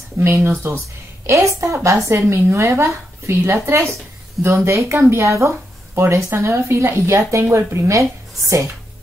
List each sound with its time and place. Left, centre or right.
0.2 s a woman's voice: right